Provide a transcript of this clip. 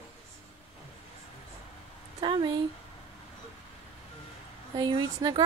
Tammy, are you eating the grass?